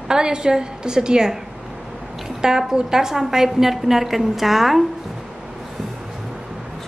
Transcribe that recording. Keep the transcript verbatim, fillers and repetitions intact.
Alat yang sudah tersedia. Kita putar sampai benar-benar kencang.